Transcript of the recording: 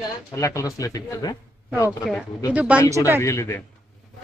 ಎಲ್ಲ ಕಲರ್ಸ್ ಸಿಗ್ತದೆ. ಓಕೆ, ಇದು ಬಂಚ್ ರಿಯಲ್ ಇದೆ.